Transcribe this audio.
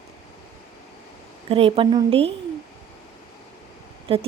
రేపటి నుండి ప్రతి.